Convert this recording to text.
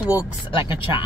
Works like a charm.